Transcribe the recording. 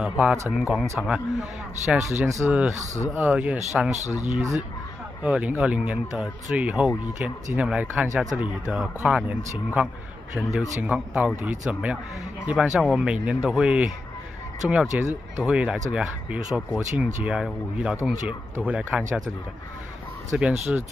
花城广场啊，现在时间是12月31日，2020年的最后一天。今天我们来看一下这里的跨年情况，人流情况到底怎么样？一般像我每年都会重要节日都会来这里啊，比如说国庆节啊、五一劳动节都会来看一下这里的。这边是。